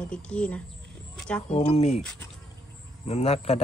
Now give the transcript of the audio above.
ตะกี้นะ จัก คมอีก น้ำหนักก็